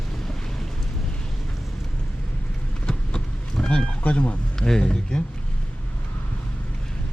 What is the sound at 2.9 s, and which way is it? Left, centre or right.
Vehicle, left.